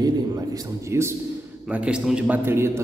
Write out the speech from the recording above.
Na questão disso. Na questão de bateria.